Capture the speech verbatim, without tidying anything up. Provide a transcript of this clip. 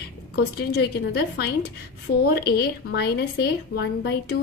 Question ചോദിക്കുന്നത് find four a minus a one by two.